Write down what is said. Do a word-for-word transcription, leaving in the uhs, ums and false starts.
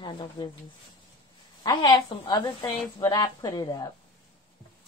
Have no business. I had some other things, but I put it up.